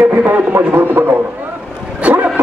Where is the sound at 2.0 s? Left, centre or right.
Right.